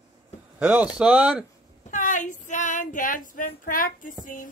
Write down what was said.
Hello, son. Hi, son. Dad's been practicing.